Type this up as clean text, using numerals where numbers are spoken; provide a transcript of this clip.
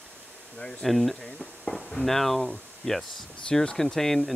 Now your sears contained? Now, yes, sears contained.